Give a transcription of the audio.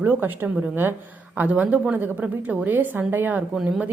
அவ்வளோ கஷ்டம் வருங்க. அது வந்து போனதுக்கப்புறம் வீட்டில் ஒரே சண்டையாக இருக்கும், நிம்மதி.